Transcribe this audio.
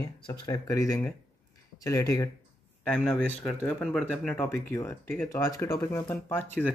Subscribe कर ही देंगे। चलिए ठीक है, टाइम ना वेस्ट करते हुए अपन बढ़ते हैं अपने टॉपिक की ओर। ठीक है, तो आज के टॉपिक में अपन 5 चीज़ें।